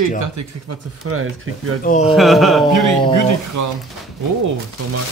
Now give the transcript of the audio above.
Ich dachte, ich krieg was zu futtern. Jetzt krieg ich wieder Beauty-Kram. Oh, ist doch mal.